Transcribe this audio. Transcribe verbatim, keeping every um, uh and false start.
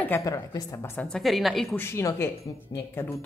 Anche però questa è abbastanza carina. Il cuscino che mi è caduto.